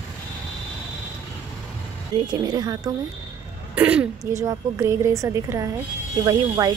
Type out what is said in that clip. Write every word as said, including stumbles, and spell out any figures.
देखिए मेरे हाथों में ये जो आपको ग्रे ग्रे सा दिख रहा है, ये वही वाइट।